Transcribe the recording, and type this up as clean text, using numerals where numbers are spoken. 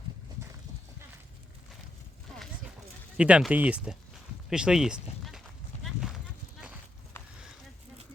Ідемте їсти. Пішли їсти.